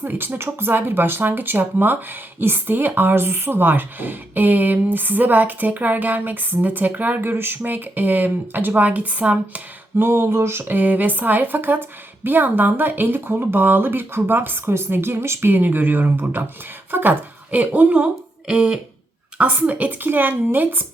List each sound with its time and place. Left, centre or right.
0.0 s speech: right
10.0 s speech: right